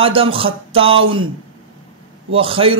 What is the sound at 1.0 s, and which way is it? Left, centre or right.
Speech, right.